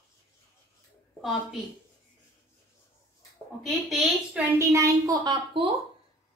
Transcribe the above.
Copy. Okay, page 29 को आपको।